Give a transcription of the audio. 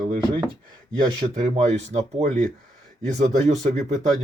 Лежить. Я ще тримаюсь на полі і задаю собі питання.